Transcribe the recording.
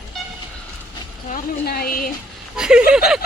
కార్లు ఉన్నాయి.